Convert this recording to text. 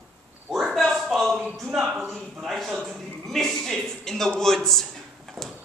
Or if thou follow me, do not believe, but I shall do thee mischief in the woods.